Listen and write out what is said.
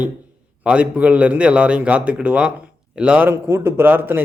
பாதிப்புகள்லேருந்து எல்லாரையும் காத்துக்கிடுவா. எல்லாரும் கூட்டு பிரார்த்தனை.